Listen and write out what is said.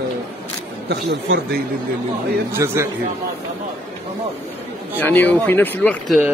الدخل الفردي للجزائري. يعني وفي نفس الوقت.